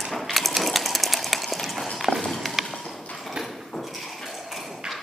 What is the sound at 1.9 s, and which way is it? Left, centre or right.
Run, centre.